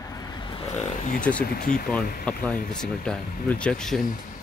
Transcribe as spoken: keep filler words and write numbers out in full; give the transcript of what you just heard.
Uh, you just have to keep on applying every single time. Rejection.